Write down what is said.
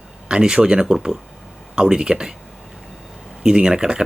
അനുശോചനക്കുറിപ്പ് അവിടെ ഇരിക്കട്ടെ, ഇതിങ്ങനെ കിടക്കട്ടെ.